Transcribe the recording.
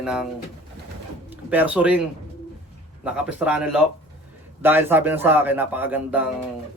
Ng Perso ring na Capistrano Loft. Dahil sabi na sa akin, napakagandang